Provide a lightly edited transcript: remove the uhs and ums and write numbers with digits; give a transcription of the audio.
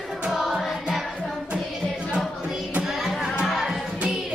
Roll and never completed. Don't believe me, I gotta beat.